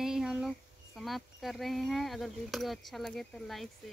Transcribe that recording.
यही हम लोग समाप्त कर रहे हैं। अगर वीडियो अच्छा लगे तो लाइक से।